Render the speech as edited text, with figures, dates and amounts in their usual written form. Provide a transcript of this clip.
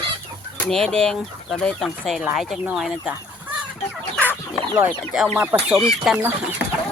แหนแดงก็เลยต้องใส่หลายจักหน่อยนะจ๊ะ เรียบร้อยก็จะเอามาผสมกันเนาะ